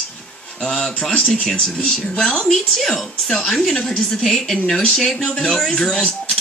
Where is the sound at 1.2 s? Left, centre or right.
Centre.